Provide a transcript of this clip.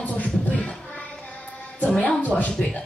做是不对的，怎么样做是对的？